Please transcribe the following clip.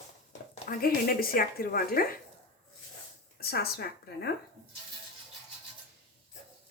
ಹಾಗೆ ಎಣ್ಣೆ ಬಿಸಿ ಆಗ್ತಿರುವಾಗಲೇ ಸಾಸಿವೆ ಹಾಕ್ಬಿಡೋಣ.